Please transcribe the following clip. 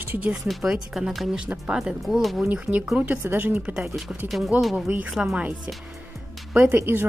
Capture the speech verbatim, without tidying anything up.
Чудесный пэтик, она, конечно, падает, голову у них не крутится, даже не пытайтесь крутить им голову, вы их сломаете. Пэты из